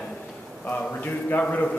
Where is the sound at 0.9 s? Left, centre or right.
Left.